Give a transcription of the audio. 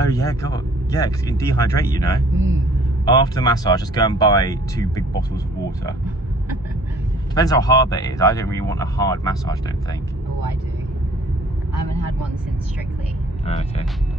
Oh yeah, God. Yeah, because it can dehydrate, you know. After the massage, just go and buy 2 big bottles of water. Depends how hard that is. I don't really want a hard massage, I don't think. Oh, I do. I haven't had one since Strictly. Oh, okay.